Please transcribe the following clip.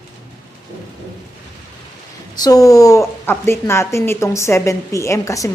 So, update natin itong 7 p.m. kasi.